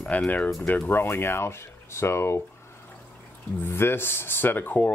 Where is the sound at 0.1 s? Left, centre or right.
Left.